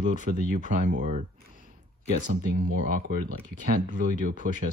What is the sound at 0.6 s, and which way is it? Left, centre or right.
Speech, right.